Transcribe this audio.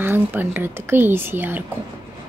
Hang பண்ணுறதுக்கு ஈஸியாக இருக்கும்.